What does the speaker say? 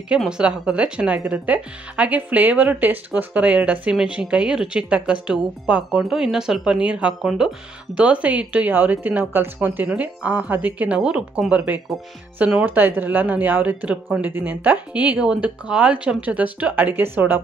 ಮೊಸರು ಹಾಕಿದ್ರೆ ಚೆನ್ನಾಗಿರುತ್ತೆ. ಹಾಗೆ ಫ್ಲೇವರು ಟೇಸ್ಟ್ಗೋಸ್ಕರ 2 ಹಸಿಮೆಣ್ಸಿನ್ಕಾಯಿ, ರುಚಿಗೆ ತಕ್ಕಷ್ಟು ಉಪ್ಪು ಹಾಕ್ಕೊಂಡು ಇನ್ನೂ ಸ್ವಲ್ಪ ನೀರು ಹಾಕ್ಕೊಂಡು ದೋಸೆ ಹಿಟ್ಟು ಯಾವ ರೀತಿ ನಾವು ಕಲ್ಸ್ಕೊತೀವಿ ನೋಡಿ, ಆ ಅದಕ್ಕೆ ನಾವು ರುಬ್ಕೊಂಬರ್ಬೇಕು. ಸೊ ನೋಡ್ತಾ ಇದ್ರಲ್ಲ ನಾನು ಯಾವ ರೀತಿ ರುಬ್ಕೊಂಡಿದ್ದೀನಿ ಅಂತ. ಈಗ ಒಂದು 1/4 ಚಮಚದಷ್ಟು ಅಡುಗೆ ಸೋಡಾ.